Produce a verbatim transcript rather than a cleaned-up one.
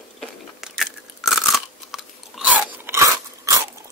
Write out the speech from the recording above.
(no speech)